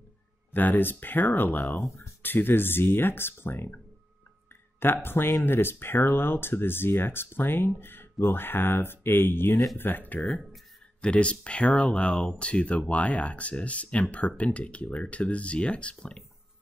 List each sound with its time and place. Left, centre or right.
0.5 s speech: left
11.0 s speech: left